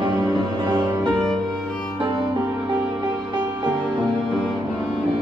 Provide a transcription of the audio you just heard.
(no speech)